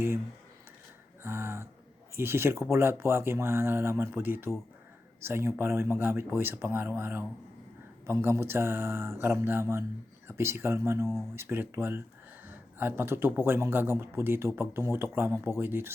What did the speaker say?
I-share ko po lahat po aking mga nalalaman po dito sa inyo para may magamit po kayo sa pang-araw-araw. Panggamot sa karamdaman, sa physical man o spiritual. At matuto po kayo manggagamot po dito pag tumutok lamang po kayo dito.